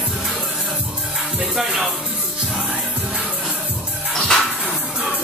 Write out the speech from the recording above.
Stay tight now.